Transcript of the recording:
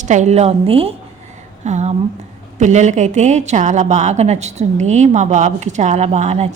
స్టైల్లో ఉంది. పిల్లలకైతే చాలా బాగా నచ్చుతుంది. మా బాబుకి చాలా బాగా.